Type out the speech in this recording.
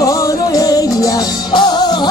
얘기야.